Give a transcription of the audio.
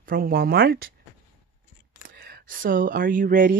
from Walmart. So are you ready?